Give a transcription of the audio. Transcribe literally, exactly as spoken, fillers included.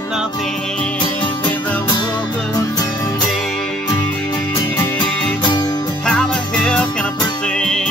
Nothing since I woke up today. How the hell can a person